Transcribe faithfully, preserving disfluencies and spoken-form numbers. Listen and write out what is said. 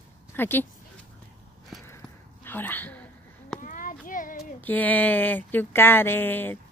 Aquí. Ahora. Yes, you got it.